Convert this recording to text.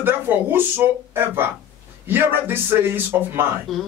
Therefore, whosoever heareth these sayings of mine.